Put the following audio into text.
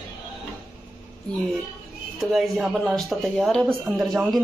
ये तो गाइस यहाँ पर नाश्ता तैयार है, बस अंदर जाऊंगी।